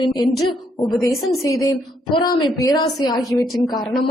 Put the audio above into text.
என்று உபதேசம் செய்தேன். பொறாமை, பேராசை ஆகியவற்றின் காரணமாக.